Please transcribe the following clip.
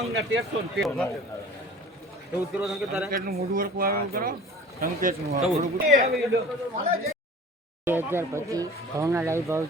1300. 14 કરો સંકેત તારે. મોઢું હરખું આવે એવું કરો સંકેતનું. 2025 ઘઉંના લાઈવ ભાવ.